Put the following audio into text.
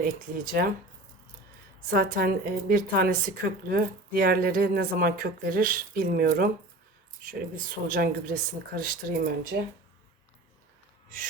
Ekleyeceğim. Zaten bir tanesi köklü, diğerleri ne zaman kök verir bilmiyorum. Şöyle bir solucan gübresini karıştırayım önce.